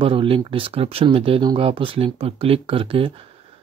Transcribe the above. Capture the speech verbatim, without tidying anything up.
और link description में दे दूंगा, आप उस लिंक पर क्लिक करके।